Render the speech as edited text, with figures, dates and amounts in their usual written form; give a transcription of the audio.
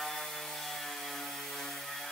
(no speech)